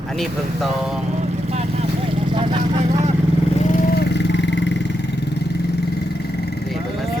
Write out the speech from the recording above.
อันนี้เผิ้งตอง นี่เพิ่นมาซ